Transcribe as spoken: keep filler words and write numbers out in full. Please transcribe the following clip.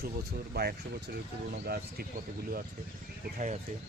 বছর বা একশো বছরের পুরনো গাছ ঠিক কতগুলো আছে, কোথায় আছে।